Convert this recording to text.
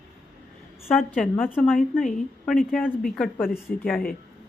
सात जन्माचं माहीत नाही, पण इथे आज बिकट परिस्थिती आहे.